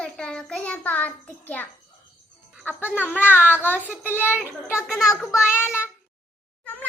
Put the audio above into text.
കിട്ടാനൊക്കെ ഞാൻ പ്രാർത്ഥിക്കാം. അപ്പൊ നമ്മളെ ആഘോഷത്തിലോട്ടൊക്കെ നമുക്ക് പോയാലോ? നമ്മൾ.